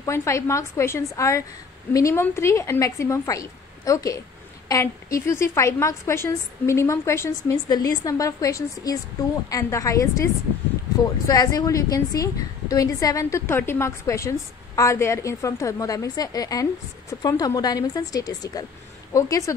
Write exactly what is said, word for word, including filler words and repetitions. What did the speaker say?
point five marks questions are minimum three and maximum five. Okay, and if you see five marks questions, minimum questions means the least number of questions is two and the highest is four. So as a whole you can see twenty-seven to thirty marks questions are there in from thermodynamics and from thermodynamics and statistical. Okay, so.